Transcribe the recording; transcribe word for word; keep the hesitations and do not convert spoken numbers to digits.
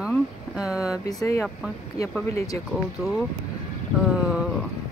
E, bize yapmak yapabilecek olduğu e,